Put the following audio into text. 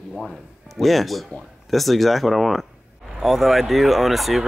You wanted. What you would want. This is exactly what I want. Although I do own a Subaru.